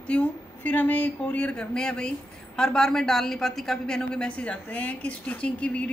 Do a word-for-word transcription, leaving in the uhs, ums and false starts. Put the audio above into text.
हूँ, फिर हमें कोरियर करने हैं भाई। हर बार मैं डाल नहीं पाती, काफ़ी बहनों के मैसेज आते हैं कि स्टिचिंग की वीडियो।